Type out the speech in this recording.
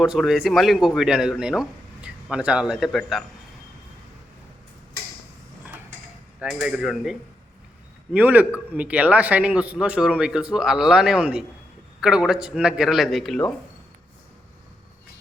కూడా వేసి మళ్ళీ ఇంకొక వీడియో అనేది కూడా నేను మన ఛానల్లో అయితే పెడతాను. ట్యాంక్ దగ్గర చూడండి, న్యూ లుక్. మీకు ఎలా షైనింగ్ వస్తుందో షోరూమ్ వెహికల్స్ అలానే ఉంది. ఇక్కడ కూడా చిన్న గిర్రలేదు వెహికల్లో.